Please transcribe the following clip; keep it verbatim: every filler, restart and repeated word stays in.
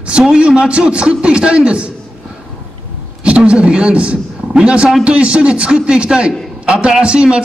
そういう街を作っていきたいんです。一人じゃできないんです。皆さんと一緒に作っていきたい。新しい街。